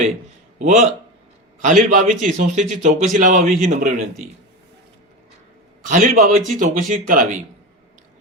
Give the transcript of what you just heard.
व खालील बाबीची संस्थेची चौकशी लावावी ही नम्र विनंती. खालील बाबीची चौकशी करावी.